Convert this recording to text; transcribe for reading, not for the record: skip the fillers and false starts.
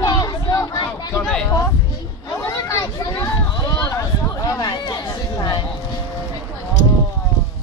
Connie. All right then, that's fine. Oh.